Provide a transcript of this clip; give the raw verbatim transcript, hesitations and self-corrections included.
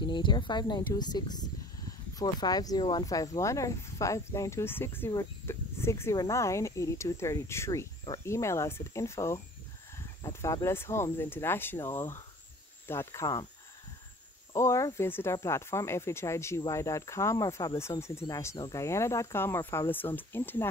Coordinator five nine two six four five zero one five one or five nine two six zero six zero nine eight two three three, or email us at info at fabulous homes international dot com, or visit our platform F H I G Y dot com or fabulous homes international guyana dot com or fabulous homes international.